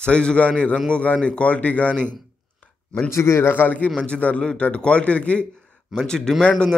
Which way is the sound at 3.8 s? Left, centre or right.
Left.